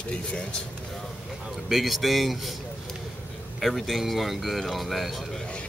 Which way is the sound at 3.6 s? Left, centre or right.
Centre.